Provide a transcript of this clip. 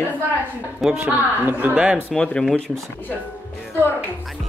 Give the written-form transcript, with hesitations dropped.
В общем, наблюдаем, смотрим, учимся. Еще раз. В сторону.